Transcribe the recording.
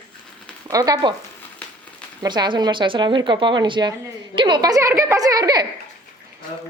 હવે કાપો. મારા સાસુ ને મારા સસરા મેરે કપાવવાની છે. કેમ પાસે હાર ગયા, પાસે હાર ગયા.